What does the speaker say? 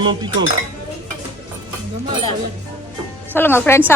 Piquante. சொல்லுங்க friends.